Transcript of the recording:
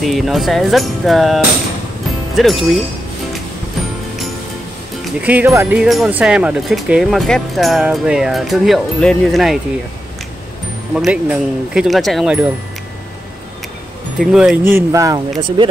Thì nó sẽ rất được chú ý. Thì khi các bạn đi các con xe mà được thiết kế maquette về thương hiệu lên như thế này thì mặc định là khi chúng ta chạy ra ngoài đường thì người nhìn vào người ta sẽ biết.